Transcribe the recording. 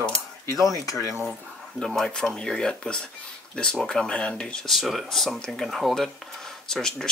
So you don't need to remove the mic from here yet, because this will come handy just so that something can hold it. So there's